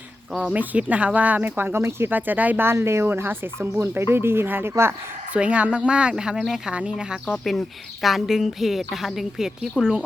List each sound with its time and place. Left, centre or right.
0.5 s speech: right
2.7 s speech: right
5.3 s speech: centre
7.3 s a woman's voice: centre